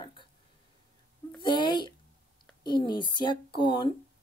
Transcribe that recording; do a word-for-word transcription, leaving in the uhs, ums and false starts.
They inicia con.